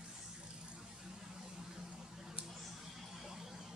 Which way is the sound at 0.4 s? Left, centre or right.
Right.